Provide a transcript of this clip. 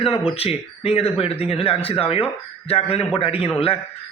தானே போச்சு, நீங்கள் எதுக்கு போய் எடுத்தீங்கன்னு சொல்லி அன்சிதாவையும் ஜாக்லினையும் போட்டு அடிக்கணும்ல.